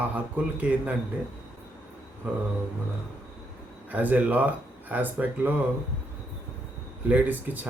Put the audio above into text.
హక్కులకి ఏంటంటే మన as a లా ఆస్పెక్ట్లో లేడీస్కి.